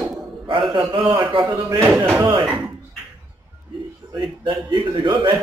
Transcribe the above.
Para, Santônio, corta no meio, Santônio. Ixi, tô dando dica do jogo, né?